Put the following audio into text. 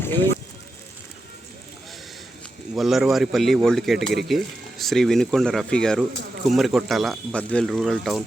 వల్లరవారిపల్లి old కేటగిరీకి శ్రీ వినుకొండ రఫీ గారు, కుమ్మరికొట్టాల, Badvel rural town.